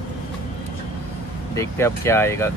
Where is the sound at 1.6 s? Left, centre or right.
Centre.